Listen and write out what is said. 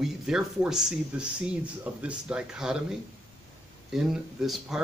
We therefore see the seeds of this dichotomy in this.